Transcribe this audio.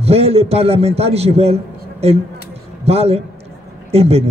Wähle, parlamentarische Wahlen in Venezuela.